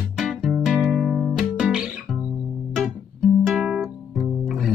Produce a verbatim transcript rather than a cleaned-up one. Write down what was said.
(no speech)